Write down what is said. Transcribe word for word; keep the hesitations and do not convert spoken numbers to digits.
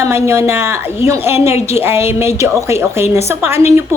Nyo na yung energy ay medyo okay-okay na. So, paano nyo po